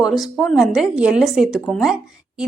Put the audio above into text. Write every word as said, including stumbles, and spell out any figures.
ஒரு ஸ்பூன் வந்து எள்ளு சேர்த்துக்கோங்க.